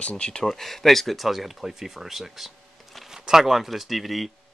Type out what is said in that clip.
And tutorial. Basically, it tells you how to play FIFA 06. Tagline for this DVD: